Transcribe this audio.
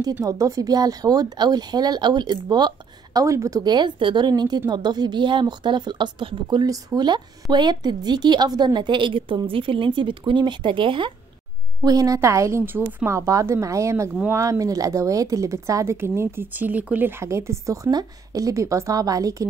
تنضفي بيها الحوض أو الحلل أو الاطباق أو البوتاجاز، تقدري ان انت تنضفي بيها مختلف الأسطح بكل سهولة، وهي بتديكي أفضل نتائج التنظيف اللي انت بتكوني محتاجاها. وهنا تعالي نشوف مع بعض معايا مجموعة من الأدوات اللي بتساعدك ان انت تشيلي كل الحاجات السخنة اللي بيبقى صعب عليكي.